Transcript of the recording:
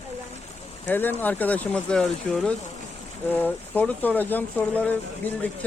Helen arkadaşımızla yarışıyoruz. Soru soracağım. Soruları bildikçe